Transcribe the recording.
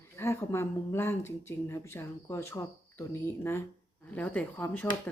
ถ้าเขามามุมล่างจริงๆนะพี่ช้างก็ชอบตัวนี้นะ แล้วแต่ความชอบแต่